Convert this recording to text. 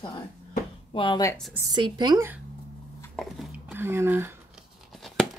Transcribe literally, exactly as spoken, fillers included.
So while that's seeping, I'm gonna